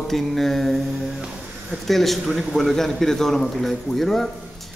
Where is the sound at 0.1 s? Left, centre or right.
Centre.